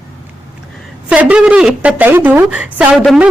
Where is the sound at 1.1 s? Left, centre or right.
Centre.